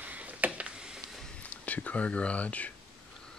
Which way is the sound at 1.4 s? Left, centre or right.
Left.